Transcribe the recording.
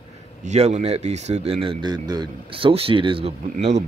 Yelling at these, and the associate is another.